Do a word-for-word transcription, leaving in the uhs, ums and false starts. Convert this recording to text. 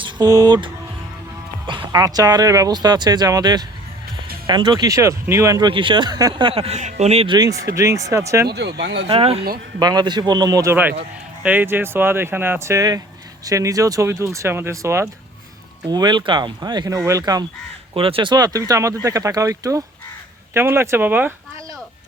Food, আচারের ব্যবস্থা আছে। যে আমাদের অ্যান্ড্রো কিশোর, নিউ অ্যান্ড্রো কিশোর, উনি ড্রিঙ্কস ড্রিঙ্কস খাচ্ছেন। হ্যাঁ, বাংলাদেশি পণ্য মোজো, রাইট। এই যে সোয়াদ এখানে আছে, সে নিজেও ছবি তুলছে আমাদের সোয়াদ। Welcome, হ্যাঁ, এখানে welcome করেছে। সোয়াদ, তুমি তো আমাদের দিকে তাকাও একটু, কেমন লাগছে বাবা? ভালো।